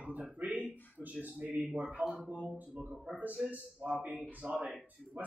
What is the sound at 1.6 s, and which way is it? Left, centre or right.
Speech, centre.